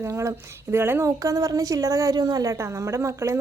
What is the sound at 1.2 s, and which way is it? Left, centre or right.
A woman's voice, right.